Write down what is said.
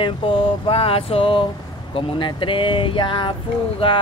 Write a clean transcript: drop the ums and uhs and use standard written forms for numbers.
Tiempo pasó como una estrella fugaz.